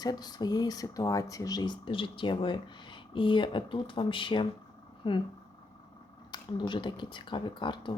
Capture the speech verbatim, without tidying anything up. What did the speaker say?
Це до своєї ситуації життєвої. І тут вам ще хм, дуже такі цікаві карти.